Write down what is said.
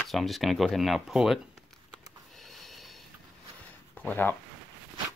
So I'm just going to go ahead and now pull it out.